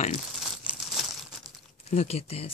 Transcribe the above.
Look at this.